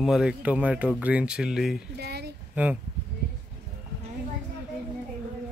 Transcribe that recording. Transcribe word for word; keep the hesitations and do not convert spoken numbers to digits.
Turmeric, tomato, green chilli. Daddy.